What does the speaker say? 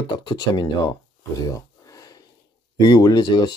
딱 터치하면요, 보세요. 여기 원래 제가